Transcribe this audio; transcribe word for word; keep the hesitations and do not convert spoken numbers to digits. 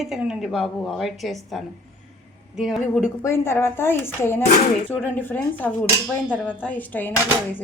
తిననండి బాబు, అవాయిడ్ చేస్తాను. దీని అవి ఉడికిపోయిన తర్వాత ఈ స్ట్రైనర్లో వేసి చూడండి ఫ్రెండ్స్, అవి ఉడికిపోయిన తర్వాత ఈ స్ట్రైనర్లో వేసి.